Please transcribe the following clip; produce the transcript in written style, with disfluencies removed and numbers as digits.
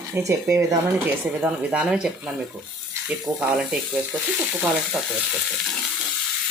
నేను చెప్పే విధానం, నేను చేసే విధానమే చెప్తున్నాను మీకు. ఎక్కువ కావాలంటే ఎక్కువ వేసుకోవచ్చు, తక్కువ కావాలంటే తక్కువ వేసుకోవచ్చు.